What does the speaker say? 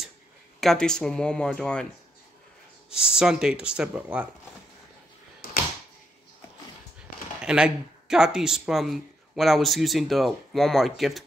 Got these from Walmart on Sunday, December 11th. And I got these from when I was using the Walmart gift